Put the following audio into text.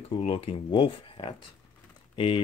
Cool looking wolf hat. A